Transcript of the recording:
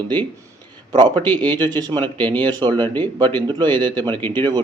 ఉంది. Property age వచ్చేసి మనకి 10 ఇయర్స్ ఓల్డ్ అండి. బట్ ఇందులో ఏదైతే మనకి ఇంటీరియర్